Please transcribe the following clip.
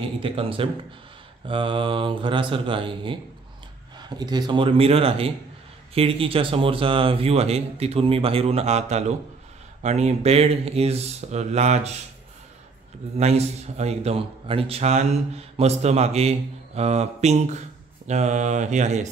इथे कन्सेप्ट घरासारखं आहे हे. इथे समोर मिरर आहे, खिडकीच्या समोरचा व्ह्यू आहे, तिथून मी बाहेरून आत आलो. आणि bed is large, nice एकदम आणि छान मस्त. मागे पिंक हे आहे.